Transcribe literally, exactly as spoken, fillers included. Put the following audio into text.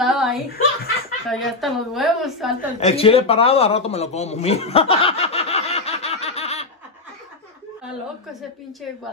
Ahí. O sea, ya están los huevos, falta el chile. El chile parado, al rato me lo como, mira. Está loco ese pinche.